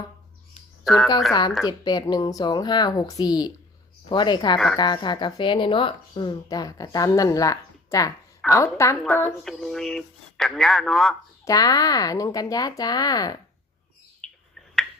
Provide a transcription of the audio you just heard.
0937812564 พอได้ค่าปากกาค่ากาแฟเนี่ยเนาะจ้าก็ตามนั่นละจ้าเอาตามต่อ วันที่ 1 กันยาเนาะ จ้า 1 กันยาจ้า